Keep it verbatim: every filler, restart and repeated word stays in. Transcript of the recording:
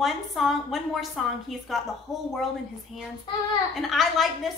One song, one more song, He's Got the Whole World in His Hands. And I like this.